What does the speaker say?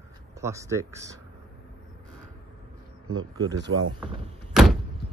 Plastics look good as well.